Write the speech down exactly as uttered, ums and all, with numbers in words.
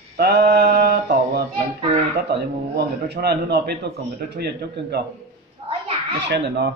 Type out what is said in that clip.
Ta tỏ và lần tu ta tỏ cho một người tôi chỗ này nó nó bên tôi còn người tôi chỗ giờ chỗ cưng cầu. Cái xe này nó.